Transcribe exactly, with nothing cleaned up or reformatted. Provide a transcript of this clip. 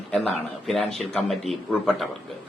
എന്നാണ് ഫിനാൻഷ്യൽ കമ്മിറ്റിയിൽ ഉൾപ്പെട്ടവർക്ക്.